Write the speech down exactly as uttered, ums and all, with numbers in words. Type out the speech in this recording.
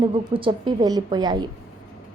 ఏనుగుకు చెప్పి వెళ్ళిపోయాయి.